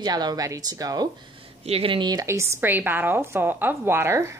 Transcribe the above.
Yellow ready to go. You're going to need a spray bottle full of water.